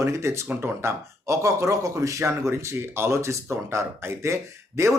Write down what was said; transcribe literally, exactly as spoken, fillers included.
తెచ్చుకుంటూ ఉంటాం. ఒక్కొక్కరు ఒక్కొక్క విషయాన్ని గురించి ఆలోచిస్తూ ఉంటారు. అయితే దేవుని